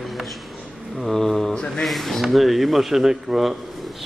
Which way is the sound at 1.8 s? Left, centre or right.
Centre.